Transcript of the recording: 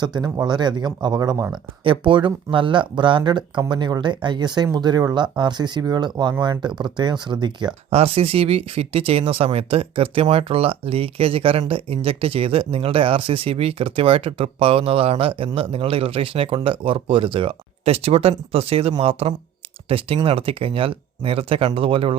ത്തിനും വളരെയധികം അപകടമാണ്. എപ്പോഴും നല്ല ബ്രാൻഡഡ് കമ്പനികളുടെ ISI മുദ്രയുള്ള RCCBകൾ വാങ്ങുവാനായിട്ട് പ്രത്യേകം ശ്രദ്ധിക്കുക. RCCB fit ചെയ്യുന്ന സമയത്ത് കൃത്യമായിട്ടുള്ള leakage current inject ചെയ്ത് നിങ്ങളുടെ RCCB കൃത്യമായിട്ട് ട്രിപ്പ് ആവുന്നതാണ് എന്ന് നിങ്ങളുടെ ഇലക്ട്രീഷ്യനെ കൊണ്ട് ഉറപ്പുവരുത്തുക. Test button press ചെയ്ത് മാത്രം ടെസ്റ്റിംഗ് നടത്തിക്കഴിഞ്ഞാൽ നേരത്തെ കണ്ടതുപോലെയുള്ള